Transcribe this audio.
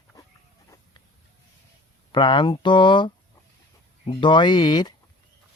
প্রান্ত দ্বয়ের।